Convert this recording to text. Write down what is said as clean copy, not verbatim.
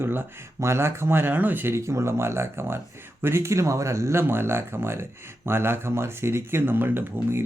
മാലാഖമാരാണോ ശരിക്കുമുള്ള മാലാഖമാർ? ഒരിക്കലും അവരല്ല മാലാഖമാർ. മാലാഖമാർ ശരിക്കും നമ്മളുടെ ഭൂമിയിൽ.